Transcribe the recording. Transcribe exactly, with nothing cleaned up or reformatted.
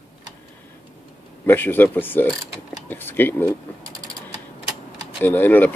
Meshes up with the escapement, and I ended up